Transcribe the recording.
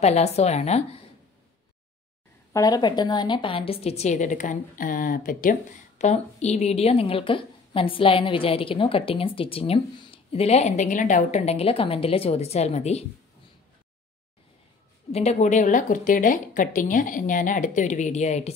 Palazzo ആണ്. വളരെ പെട്ടെന്ന് തന്നെ പാൻറ് സ്റ്റിച്ച് ചെയ്തെടുക്കാൻ പറ്റും. അപ്പം ഈ വീഡിയോ നിങ്ങൾക്ക് മനസ്സിലായെന്ന് വിചാരിക്കുന്നു. കട്ടിങ്ങും സ്റ്റിച്ചിങ്ങും. ഇതിൽ എന്തെങ്കിലും ഡൗട്ട് ഉണ്ടെങ്കിൽ കമൻറ്റിൽ ചോദിച്ചാൽ മതി. ഇതിന്റെ കൂടെയുള്ള കുർത്തിയുടെ കട്ടിങ് ഞാൻ അടുത്ത ഒരു വീഡിയോ ആയിട്ട്.